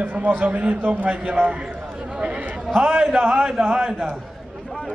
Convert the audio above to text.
Frumos, au venit tocmai de la... Haida, haida, haida!